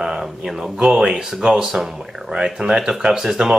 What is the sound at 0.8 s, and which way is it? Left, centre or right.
A man's voice, centre.